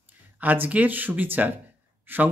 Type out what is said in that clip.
আজকের সুবিচার।